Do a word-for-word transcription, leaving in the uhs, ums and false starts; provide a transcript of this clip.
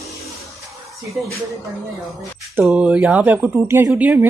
सीटें शीटें भी पड़ी हैं यहाँ पे। तो यहाँ पे आपको टूटियाँ शूटियाँ मिल।